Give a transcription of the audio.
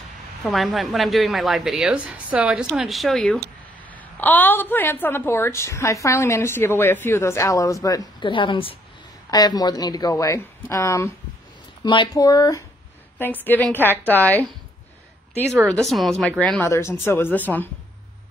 For when I'm doing my live videos. So I just wanted to show you all the plants on the porch. I finally managed to give away a few of those aloes, but good heavens, I have more that need to go away. My poor Thanksgiving cacti. This one was my grandmother's, and so was this one.